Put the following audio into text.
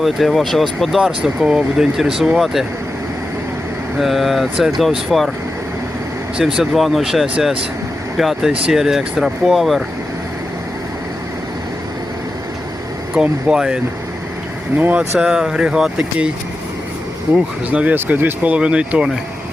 Ваше господарство, кого буде інтересувати. Це Deutz-Fahr 7206S 5 серії Extra Power. Комбайн. Ну, а це агрегат такий, ух, з навіскою 2,5 тони.